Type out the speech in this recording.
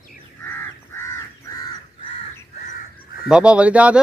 بابا Walidad.